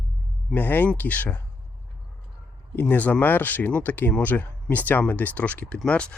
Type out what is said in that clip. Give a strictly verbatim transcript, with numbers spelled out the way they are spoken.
М'ягенький ще. І не замерший, ну такий, може, місцями десь трошки підмерз.